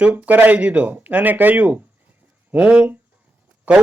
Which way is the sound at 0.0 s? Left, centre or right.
Right.